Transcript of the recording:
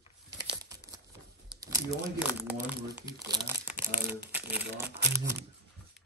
You only get one rookie flash out of a box.